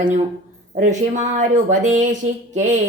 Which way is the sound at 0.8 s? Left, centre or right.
Right.